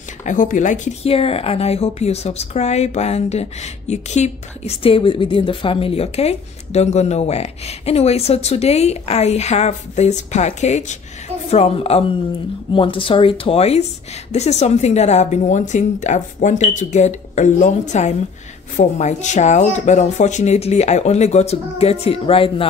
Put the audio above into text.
I hope you like it here, and I hope you subscribe and you stay within the family, okay? Don't go nowhere. Anyway, so today I have this package from Montessori Toys. This is something that I've wanted to get a long time for my child, but unfortunately I only got to get it right now.